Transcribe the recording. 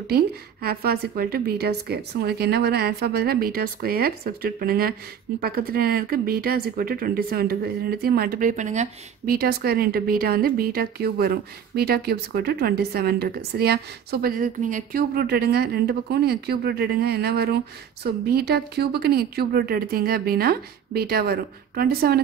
Alpha is equal to beta square. So உங்களுக்கு என்ன வரும்? ஆல்ஃபா பதிலாக beta square substitute பண்ணுங்கள். பக்கத்தில் என்ன இருக்குது? Beta is equal to 27 இருக்குது. இது ரெண்டுத்தையும் மல்டிப்ளை பண்ணுங்கள். Beta square into beta வந்து பீட்டா கியூப் வரும். Beta cube equal to 27 இருக்குது, சரியா? ஸோ இப்போ இதுக்கு நீங்கள் கியூப் ரூட் எடுங்க. ரெண்டு பக்கமும் நீங்கள் கியூப் ரூட் எடுங்க, என்ன வரும்? ஸோ பீட்டா கியூபுக்கு நீங்கள் கியூப் ரூட் எடுத்தீங்க அப்படின்னா பீட்டா வரும். 27.